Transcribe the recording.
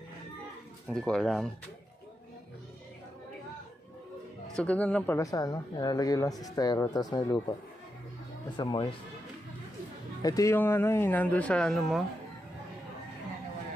Hindi ko alam. So, ganun lang pala sa ano. Nilalagay lang sa styro, tapos may lupa. Sa moist. Ito yung ano, yung nandun sa ano mo.